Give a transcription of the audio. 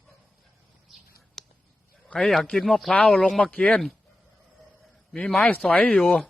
ใครอยากกินมะพร้าวลงมากิน มีไม้สอยอยู่